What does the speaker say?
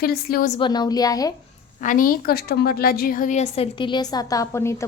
Sleeves बनवली आहे आणि कस्टमरला जी हवी असेल ती लेस आता आपण इथं.